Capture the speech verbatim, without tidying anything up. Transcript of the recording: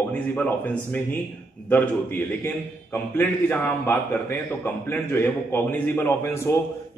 Cognizable offence में ही दर्ज होती है। लेकिन कंप्लेंट की जहां हम बात करते हैं तो कंप्लेंट जो है वो कॉग्निजेबल ऑफेंस हो।